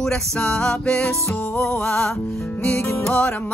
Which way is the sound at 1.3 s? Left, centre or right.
Left.